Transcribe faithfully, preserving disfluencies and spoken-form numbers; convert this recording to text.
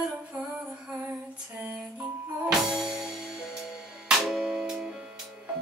Don't wanna hurt anymore.